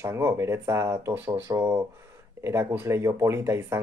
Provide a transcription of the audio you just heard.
Esango, beretzat oso oso erakusleiho polita izango.